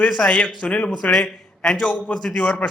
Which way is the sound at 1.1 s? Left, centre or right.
Centre.